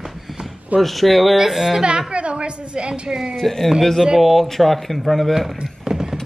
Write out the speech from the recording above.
Horse trailer. This is the back where the horses enter. The invisible truck in front of it.